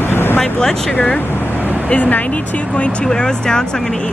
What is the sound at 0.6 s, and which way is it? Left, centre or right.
Speech, centre.